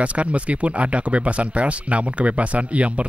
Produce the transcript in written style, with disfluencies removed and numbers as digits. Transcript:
Menegaskan meskipun ada kebebasan pers, namun kebebasan yang